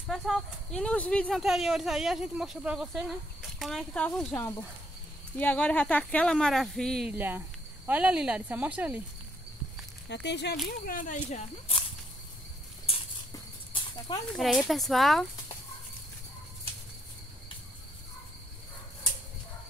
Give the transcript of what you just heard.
Pessoal, e nos vídeos anteriores aí a gente mostrou pra vocês, né, como é que tava o jambo. E agora já tá aquela maravilha. Olha ali, Larissa, mostra ali. Já tem jambinho grande aí já. Tá quase Peraí, pessoal.